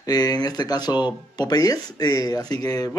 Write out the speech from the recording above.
En este caso Popeyes, así que.